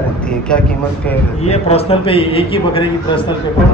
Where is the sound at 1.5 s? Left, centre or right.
Centre.